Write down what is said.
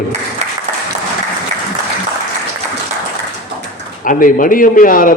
Annai Maniammaiyar.